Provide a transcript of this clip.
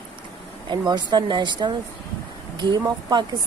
And what's the national game of Pakistan?